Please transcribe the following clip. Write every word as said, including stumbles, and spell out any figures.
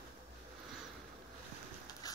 (no speech)